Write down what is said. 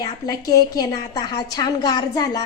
आपला केक आहे ना आता हा छान गार झाला.